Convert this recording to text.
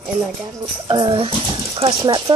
And I got a cross mat.